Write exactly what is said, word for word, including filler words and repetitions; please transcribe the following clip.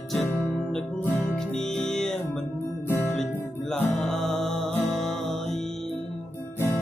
ចិត្តនឹកគ្នាមិនភ្លេចឡើយ។